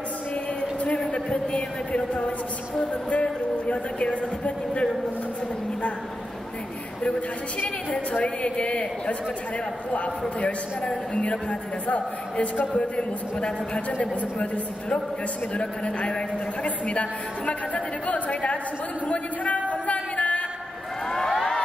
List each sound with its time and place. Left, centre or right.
0.6 s a sound: left
0.9 s a sound: left
3.1 s speech: left
7.0 s a woman's voice: left
10.9 s speech: left
12.7 s speech: left
16.6 s speech: left
19.7 s music: left
21.1 s a sound: centre